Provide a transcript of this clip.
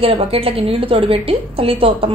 బకెట్లకి నీళ్లు తోడిపెట్టి తల్లితో తమ